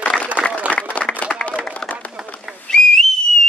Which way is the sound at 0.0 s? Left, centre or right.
Left.